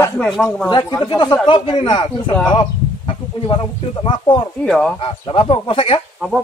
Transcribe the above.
Memang sudah, kita stop gini nah. Kita stop. Aku punya barang bukti untuk melapor. Iya. Ah, dak apa-apa, ke polsek ya? Apa?